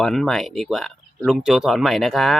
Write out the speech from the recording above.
อนใหม่ดีกว่า ลุงโจถอนใหม่นะครับ